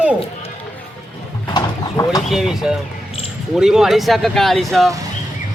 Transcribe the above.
છોડી કેવી છે? છોડી કાળી છે કે કાળી છે?